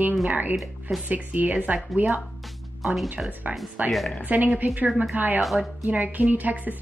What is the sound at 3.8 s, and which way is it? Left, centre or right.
A woman's voice, right.